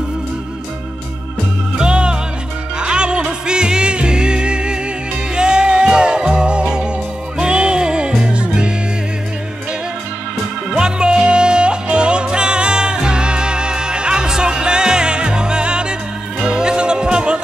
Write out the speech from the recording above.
Lord, I want to feel, yeah, oh, one more time. And I'm so glad about it. This is a promise.